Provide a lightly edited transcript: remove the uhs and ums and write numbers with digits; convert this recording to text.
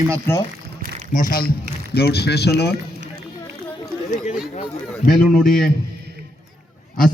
মাত্র মশাল দৌড় শেষ হলো, বেলুন উড়িয়ে।